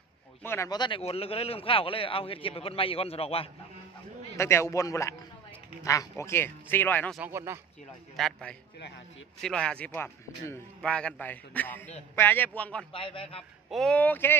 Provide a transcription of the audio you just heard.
เมื่อนั้นบ่ทันได้โอนเลยก็เลยลืมข้าว ก็เลยเอาเฮ็ดคลิปไปเพิ่นใหม่อีกก่อนสะดอกว่า ตั้งแต่อุบลพุ้นละ อ่ะ โอเค 400 เนาะ สองคนเนาะ 400 จัดไป 450 450 พร้อม ว่ากันไป ไปหายายพวงก่อน ไป ไปครับ โอเค